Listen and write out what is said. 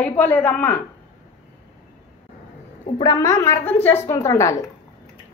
అయిపోలేదమ్మా. ఇప్పుడమ్మా మరదం చేసుకుంటుండాలి.